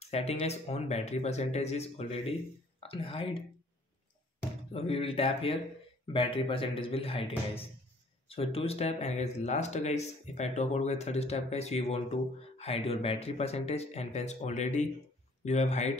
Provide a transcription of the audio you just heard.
Setting as on, battery percentage is already unhide. So we will tap here, battery percentage will hide guys. So two step, and guys last guys, if I talk about the third step guys, you want to hide your battery percentage, and friends already you have hide.